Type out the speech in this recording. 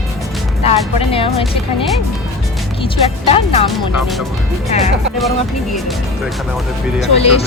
তারপরে নেওয়া হয়েছে এখানে কিছু একটা নাম মনে নেই। হ্যাঁ, বরং আপনি দিয়ে দিন। তো এখানে আমাদের বিরিয়ানি চলে।